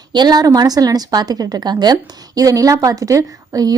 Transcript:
எல்லாரும் மனசுல நினைச்சு பார்த்துக்கிட்டு இருக்காங்க. இதை நிலா பார்த்துட்டு, ஐயோ.